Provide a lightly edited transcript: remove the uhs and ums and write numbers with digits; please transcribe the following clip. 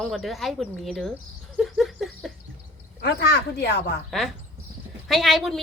ก่อนเด้อ อ้ายบุญมีเด้อ เอาท่าผู้เดียวบ่ ฮะ ให้อ้ายบุญม